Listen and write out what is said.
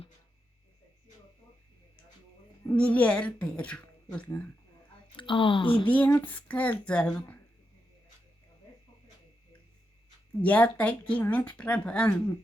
Мільярдер. І він сказав: "Я такими травами